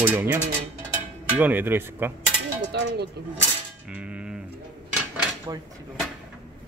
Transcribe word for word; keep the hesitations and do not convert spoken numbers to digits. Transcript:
걸용이야? 응. 이건 왜 들어있을까? 이거 뭐 다른 것도 뭐 음. 멀티로.